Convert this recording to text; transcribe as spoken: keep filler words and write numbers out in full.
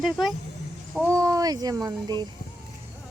কই? ওই যে মন্দির।